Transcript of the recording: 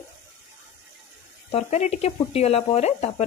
ତରକାରୀ ଟିକେ ଫୁଟିଗଲା ପରେ ତାପରେ।